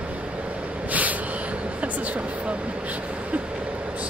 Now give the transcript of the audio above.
This is from phone.